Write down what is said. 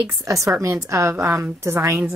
Assortment of designs.